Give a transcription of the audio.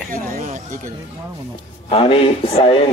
आणि सायं.